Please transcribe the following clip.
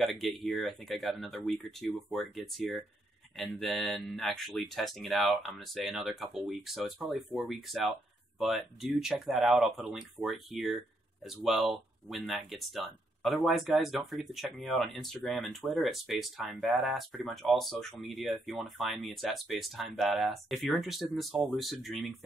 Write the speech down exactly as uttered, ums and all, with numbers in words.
Got to get here. I think I got another week or two before it gets here. And then actually testing it out, I'm gonna say another couple weeks. So it's probably four weeks out, but do check that out. I'll put a link for it here as well when that gets done. Otherwise, guys, don't forget to check me out on Instagram and Twitter at SpaceTimeBadass. Pretty much all social media. If you want to find me, it's at SpaceTimeBadass. If you're interested in this whole lucid dreaming thing,